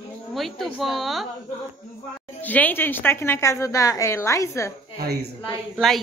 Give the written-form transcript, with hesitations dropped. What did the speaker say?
Muito bom, ó. Gente, a gente tá aqui na casa da Laísa? Laísa.